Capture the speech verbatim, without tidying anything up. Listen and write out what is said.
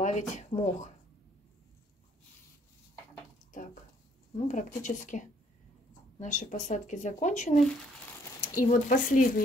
Добавить мох. Так, ну практически наши посадки закончены. И вот последний.